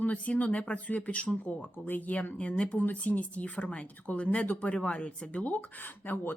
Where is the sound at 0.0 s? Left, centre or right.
Left.